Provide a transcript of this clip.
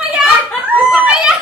Gusto ko yan!